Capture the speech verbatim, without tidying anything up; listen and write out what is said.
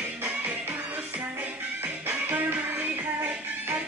Ketulusan tanpa melihat.